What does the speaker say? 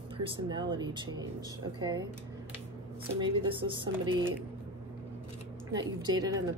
Personality change, okay? So maybe this is somebody that you've dated in the